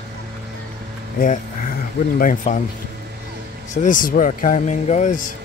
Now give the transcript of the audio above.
Yeah, wouldn't have been fun. So this is where I came in, guys.